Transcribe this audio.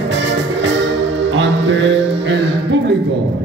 Ante el público.